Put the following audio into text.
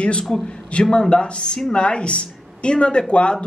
Risco de mandar sinais inadequados.